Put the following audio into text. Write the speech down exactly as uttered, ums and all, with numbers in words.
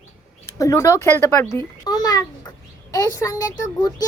Ludo খেলতে পারবি। ও মা, এর সঙ্গে তো গুটি।